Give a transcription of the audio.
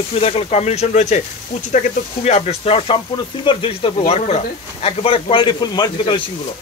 Churidar colour combination রয়েছে, কুচিটা কিন্তু খুবই আপডেট, সম্পূর্ণ সিলভার জরি সুতার উপর ওয়ার্ক করা, একেবারে কোয়ালিটি ফুল মার্জিত কালেকশনগুলো।